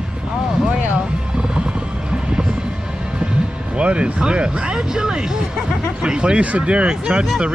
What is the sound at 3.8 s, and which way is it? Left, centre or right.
Music, right.